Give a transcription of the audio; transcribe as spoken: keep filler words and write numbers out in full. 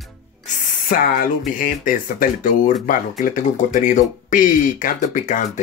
Salud, mi gente, Satélite Urbano, aquí le tengo un contenido picante, picante.